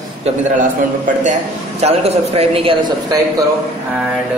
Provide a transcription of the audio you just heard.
जो अपनी तरह लास्ट मिनट में पढ़ते हैं। चैनल को सब्सक्राइब नहीं किया तो सब्सक्राइब करो एंड।